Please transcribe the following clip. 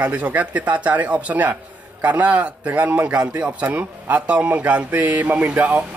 Ganti soket, kita cari optionnya. Karena dengan mengganti option atau mengganti memindah.